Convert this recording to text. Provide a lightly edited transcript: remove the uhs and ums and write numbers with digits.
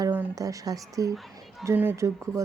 কারণ তার শাস্তির জন্য যোগ্য।